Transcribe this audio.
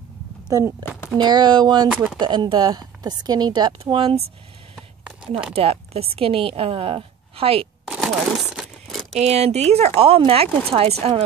The narrow ones with the skinny depth ones. Not depth, the skinny height ones. And these are all magnetized. I don't know.